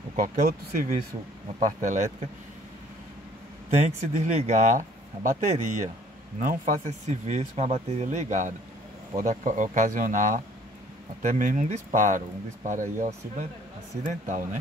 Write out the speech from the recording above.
ou qualquer outro serviço na parte elétrica, tem que se desligar a bateria. Não faça esse serviço com a bateria ligada. Pode ocasionar até mesmo um disparo aí acidental, né?